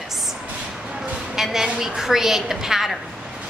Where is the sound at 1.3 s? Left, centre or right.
Centre.